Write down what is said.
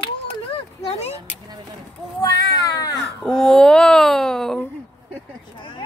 Oh, look, Danny. Wow. Whoa.